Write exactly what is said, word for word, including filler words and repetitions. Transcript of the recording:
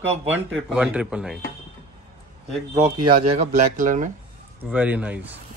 का one triple one triple nine. एक Brock ये आ जाएगा ब्लैक कलर में, वेरी नाइस।